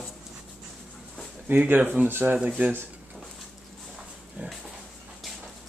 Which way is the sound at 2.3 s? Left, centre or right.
Centre.